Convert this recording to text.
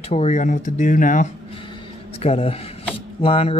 Tori on what to do now. It's got a liner.